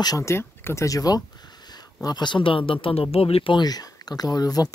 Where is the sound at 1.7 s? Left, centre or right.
Left.